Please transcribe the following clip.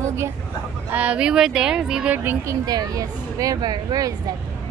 We were there. We were drinking there. Yes. Where is that?